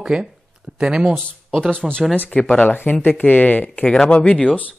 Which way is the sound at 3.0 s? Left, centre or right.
Left.